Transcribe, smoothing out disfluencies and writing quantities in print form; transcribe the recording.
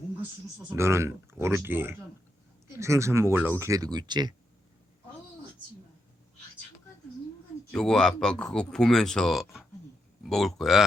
너는 오로지 생선 먹으려고 기다리고 있지? 요거 아빠 그거 보면서 먹을 거야.